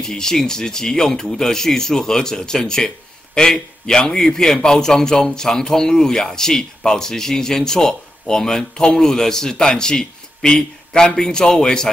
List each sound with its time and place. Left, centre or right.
0.0 s a man's voice: centre